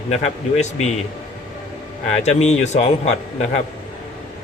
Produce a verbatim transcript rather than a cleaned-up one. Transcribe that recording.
นะครับ USB อ่าจะมีอยู่ สอง พอร์ตนะครับ